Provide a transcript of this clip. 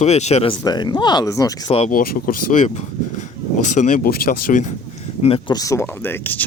Курсує через день. Ну, але знову ж таки, слава Богу, що курсує, бо восени був час, що він не курсував деякий час.